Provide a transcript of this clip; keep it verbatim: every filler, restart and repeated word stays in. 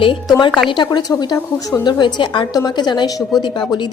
তোমার কালী ঠাকুরের ছবিটা খুব সুন্দর হয়েছে, আর তোমাকে জানাই শুভ দীপাবলি।